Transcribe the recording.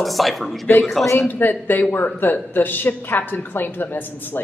Decipher. Would you be able to tell us that? They claimed that they were, the ship captain claimed them as enslaved.